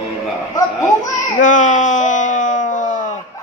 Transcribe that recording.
Mlebu. Ya.